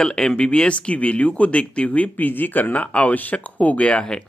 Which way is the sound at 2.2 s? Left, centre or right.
Left.